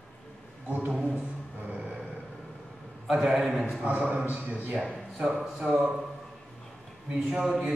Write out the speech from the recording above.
Go to move Other elements. Other elements, yes. Yeah. So we showed you.